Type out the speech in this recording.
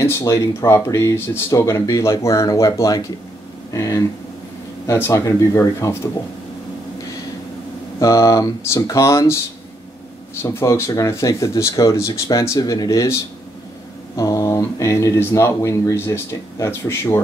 Insulating properties, it's still going to be like wearing a wet blanket, and that's not going to be very comfortable. Some cons. Some folks are going to think that this coat is expensive, and it is. And it is not wind resistant, that's for sure.